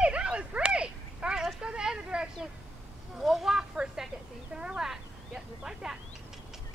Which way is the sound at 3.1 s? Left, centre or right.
Centre.